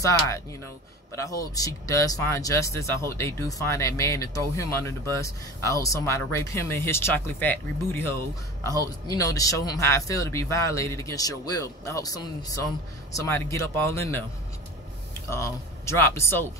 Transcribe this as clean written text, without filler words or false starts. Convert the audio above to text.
Side, you know. But I hope she does find justice. I hope they do find that man and throw him under the bus. I hope somebody rape him in his chocolate factory booty hole. I hope, you know, to show him how I feel to be violated against your will. I hope somebody get up all in there. Drop the soap.